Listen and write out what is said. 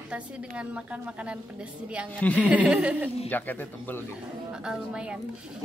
Adaptasi dengan makan makanan pedas jadi anget. Jaketnya tebel gitu. Lumayan.